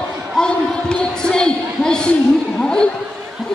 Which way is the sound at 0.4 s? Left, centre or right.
Centre.